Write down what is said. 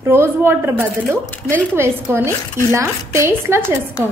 Rose water బదులు milk వేసుకొని ఇలా పేస్ట్లా చేసుకోండి.